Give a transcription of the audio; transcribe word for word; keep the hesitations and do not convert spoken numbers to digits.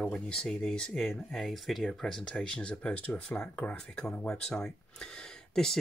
When you see these in a video presentation as opposed to a flat graphic on a website. This